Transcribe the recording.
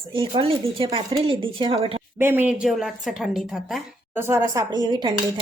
એ કરી લીધી છે, પાથરી લીધી છે. હવે 2 મિનિટ જેવું લાગશે ઠંડી થતાં. તો સરસ આપણી એવી ઠંડી.